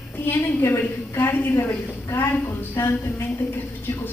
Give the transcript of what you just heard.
Tienen que verificar y reverificar constantemente que estos chicos